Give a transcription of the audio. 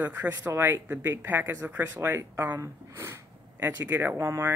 The Crystalite, the big packets of Crystalite that you get at Walmart.